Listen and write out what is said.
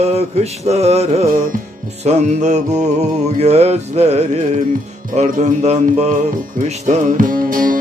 Bakışlara, usandı bu gözlerim ardından bakışlara.